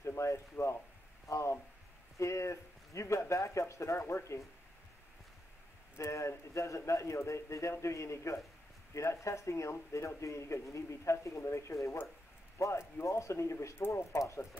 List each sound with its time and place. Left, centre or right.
0.0 s speech: left
5.9 s speech: left
13.7 s speech: left
14.2 s speech: left